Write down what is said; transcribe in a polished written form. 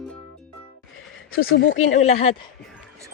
Susubukin ang lahat.